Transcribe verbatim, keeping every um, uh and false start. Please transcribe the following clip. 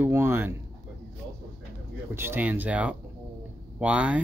One, which stands out. Why?